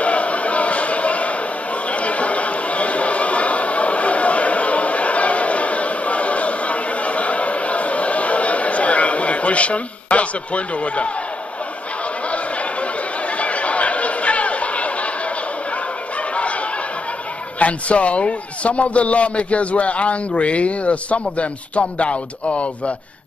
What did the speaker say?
Question? That's a point of order. And so some of the lawmakers were angry. Some of them stormed out of